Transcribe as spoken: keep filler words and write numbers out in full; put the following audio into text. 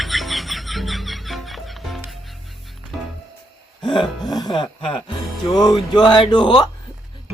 જો ઊંઝો હે ડોહો.